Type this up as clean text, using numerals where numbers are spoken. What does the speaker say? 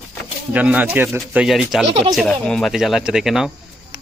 জন্য আজকে তৈয়ারি চালু করছে এরা, মোমবাতি জ্বালাচ্ছে, দেখে নাও।